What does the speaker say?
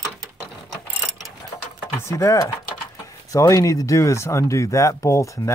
You see that? So all you need to do is undo that bolt and